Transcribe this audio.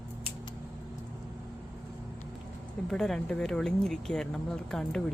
ഇവിടെ രണ്ടുപേരും ഒളിഞ്ഞിരിക്കുകയായിരുന്നു, നമ്മളത് കണ്ടുപിടിച്ചു.